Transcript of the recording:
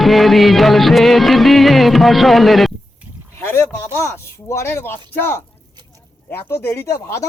খেরি জলসেচ দিয়ে ফসলের। হ্যাঁ রে বাবা, শুয়ারের বাচ্চা, এত দেরিতে ভাত।